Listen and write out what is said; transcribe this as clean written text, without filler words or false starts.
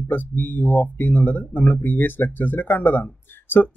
Plus b u of t എന്നുള്ളത് നമ്മൾ previous ലെക്ചേഴ്സിൽ കണ്ടതാണ്. സോ